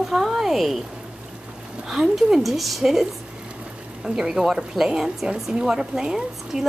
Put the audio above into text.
Hi. I'm doing dishes. I'm getting ready to water plants. You want to see me water plants? Do you